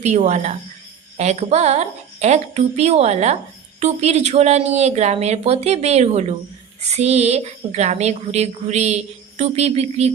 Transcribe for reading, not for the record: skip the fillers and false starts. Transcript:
টুপিওয়ালা। একবার এক টুপিওয়ালা টুপির ঝোলা নিয়ে গ্রামের পথে বের হলো। সে গ্রামে ঘুরে ঘুরে টুপি বিক্রি।